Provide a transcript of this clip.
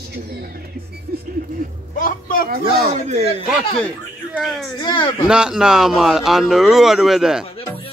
Yo, cut it. Yeah, not normal on the road with it.